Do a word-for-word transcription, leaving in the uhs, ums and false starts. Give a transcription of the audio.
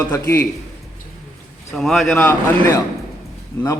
થકી સમાજના અન્ય.